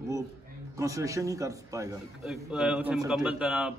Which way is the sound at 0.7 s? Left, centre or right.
Centre.